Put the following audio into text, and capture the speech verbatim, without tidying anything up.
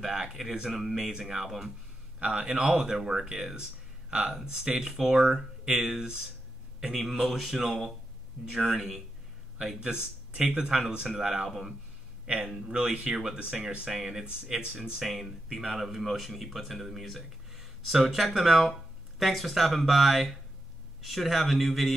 Back. It is an amazing album, uh, and all of their work is. Uh, Stage four is an emotional journey. Like, just take the time to listen to that album and really hear what the singer's saying. It's, it's insane the amount of emotion he puts into the music. So check them out. Thanks for stopping by. Should have a new video.